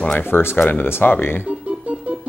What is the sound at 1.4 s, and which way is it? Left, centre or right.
Music, right.